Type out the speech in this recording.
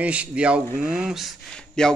De alguns.